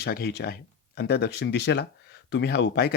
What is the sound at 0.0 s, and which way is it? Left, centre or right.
Speech, left.